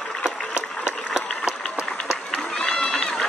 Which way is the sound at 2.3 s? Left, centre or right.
Centre.